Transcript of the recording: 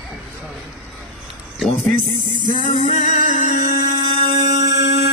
وفي السماء.